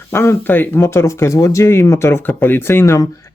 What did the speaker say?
Mamy tutaj motorówkę złodziei, motorówkę policyjną.